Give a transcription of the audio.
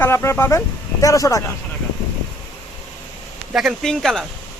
Colour আপনারা পাবেন 1300 টাকা। দেখেন পিঙ্ক কালার।